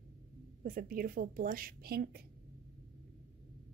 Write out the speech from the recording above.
with a beautiful blush pink.